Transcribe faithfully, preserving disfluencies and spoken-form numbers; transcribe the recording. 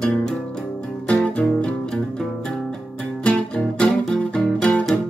(no speech)